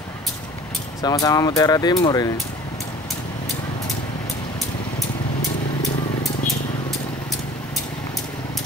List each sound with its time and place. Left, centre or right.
1.0 s speech: centre